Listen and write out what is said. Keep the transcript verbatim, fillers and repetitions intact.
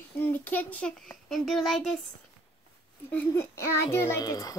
In the kitchen and do like this. And I do like this.